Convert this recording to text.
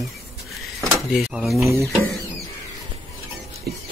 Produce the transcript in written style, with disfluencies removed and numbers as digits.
देख।